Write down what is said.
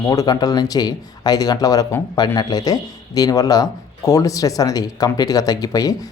3 గంటల నుంచి 5 గంటల వరకు పడినట్లయితే దీనివల్ల కోల్డ్ స్ట్రెస్ అనేది కంప్లీట్గా తగ్గిపోయి.